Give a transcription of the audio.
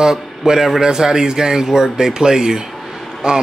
Up, whatever. That's how these games work. They play you.